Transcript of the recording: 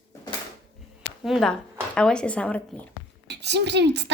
Ну да, а ось і сам Ратмір. Всім привіт!